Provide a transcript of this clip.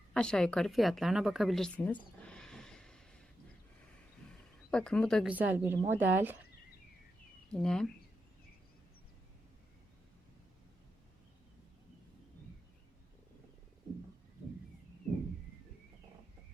Aşağı yukarı fiyatlarına bakabilirsiniz. Bakın bu da güzel bir model. Yine.